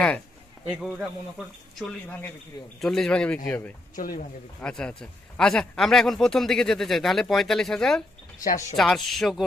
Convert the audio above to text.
হ্যাঁ। এই গরুটা মনে কর 40 ভাঙে বিক্রি হবে। 40 ভাঙে বিক্রি হবে। 40 ভাঙে বিক্রি। আচ্ছা আচ্ছা আচ্ছা, আমরা এখন প্রথম দিকে যেতে চাই, তাহলে 45,400 400।